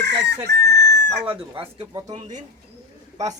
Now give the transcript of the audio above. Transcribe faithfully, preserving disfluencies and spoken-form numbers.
চার সাইড পাল্লা দেবো। আজকে প্রথম দিন পাঁচ।